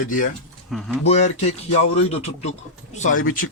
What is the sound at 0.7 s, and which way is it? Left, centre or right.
Speech, centre.